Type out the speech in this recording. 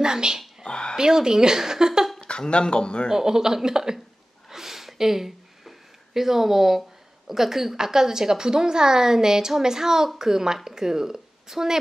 강남에 빌딩. 강남 건물. 강남에. 예. 그래서 뭐 그러니까 그 아까도 제가 부동산에 처음에 4억 그 손해.